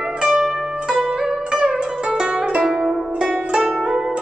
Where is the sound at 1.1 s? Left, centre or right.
Centre.